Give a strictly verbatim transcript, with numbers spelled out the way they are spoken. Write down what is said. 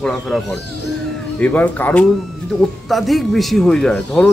ঘোরাফেরা করে। এবার কারোর যদি অত্যাধিক বেশি হয়ে যায়, ধরো।